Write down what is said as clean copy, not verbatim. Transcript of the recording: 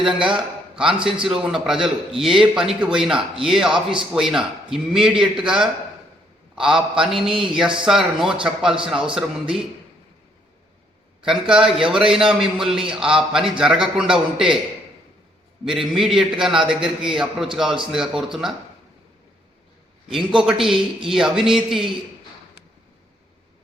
విధంగా కాన్స్టిట్యున్సీలో ఉన్న ప్రజలు ఏ పనికి పోయినా, ఏ ఆఫీస్కి పోయినా ఇమ్మీడియట్గా ఆ పనిని yes are no చెప్పాల్సిన అవసరం ఉంది. కనుక ఎవరైనా మిమ్మల్ని ఆ పని జరగకుండా ఉంటే మీరు ఇమ్మీడియట్గా నా దగ్గరికి అప్రోచ్ కావాల్సిందిగా కోరుతున్నా. ఇంకొకటి, ఈ అవినీతి.